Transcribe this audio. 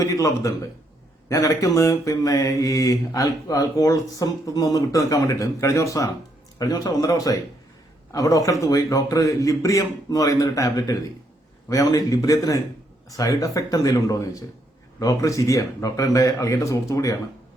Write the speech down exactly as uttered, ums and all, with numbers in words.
പറ്റിയിട്ടുള്ള അബദ്ധമുണ്ട്. ഞാൻ ഇടയ്ക്കൊന്ന് പിന്നെ ഈ ആൽക്കഹോളിസം നിന്നൊന്ന് വിട്ടു നിൽക്കാൻ വേണ്ടിയിട്ട് കഴിഞ്ഞ വർഷമാണ്, കഴിഞ്ഞ വർഷം ഒന്നര വർഷമായി. അപ്പോൾ ഡോക്ടറെ അടുത്ത് പോയി. ഡോക്ടർ ലിബ്രിയം എന്ന് പറയുന്ന ഒരു ടാബ്ലറ്റ് എഴുതി. അപ്പോൾ ഞാൻ പറഞ്ഞു, ലിബ്രിയത്തിന് സൈഡ് എഫക്റ്റ് എന്തെങ്കിലും ഉണ്ടോ എന്ന് ചോദിച്ചു. ഡോക്ടർ ശരിയാണ്. ഡോക്ടർ എൻ്റെ അളിയൻ്റെ സുഹൃത്തു കൂടിയാണ്.